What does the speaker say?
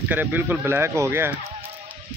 करें, बिल्कुल ब्लैक हो गया है।